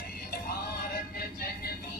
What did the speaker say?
Bharat Janani.